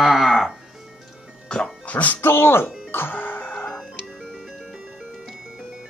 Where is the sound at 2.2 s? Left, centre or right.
Left.